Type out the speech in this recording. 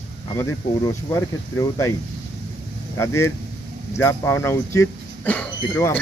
আমাদের পৌরসভার ক্ষেত্রেও তাই, তাদের যা পাওনা উচিত সেটাও।